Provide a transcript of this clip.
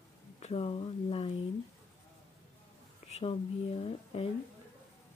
Draw line from here and.